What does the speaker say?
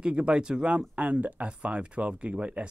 Gigabytes of RAM and a 512 gigabyte.